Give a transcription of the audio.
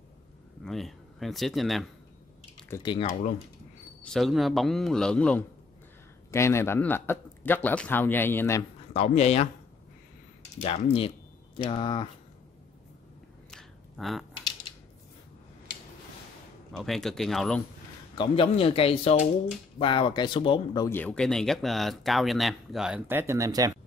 Phen xít nha anh em, cực kỳ ngầu luôn, sứ nó bóng lưỡng luôn. Cây này đánh là ít, rất là ít hao dây nha anh em, tổn dây á, giảm nhiệt cho đó. Bộ phen cực kỳ ngầu luôn, cũng giống như cây số 3 và cây số 4, độ dịu cây này rất là cao nha anh em. Rồi em test cho anh em xem.